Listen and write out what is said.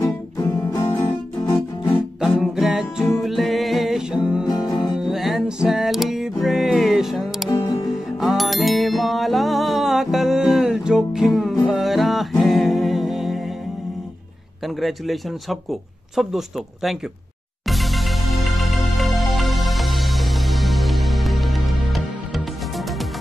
Congratulation and celebration, आने वाला कल जोखिम भरा है। कंग्रेचुलेशन सबको, सब दोस्तों को। Thank you.